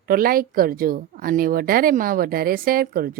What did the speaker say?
તો લાઈક કરજો અને વધારેમાં વધારે શેર કરજો.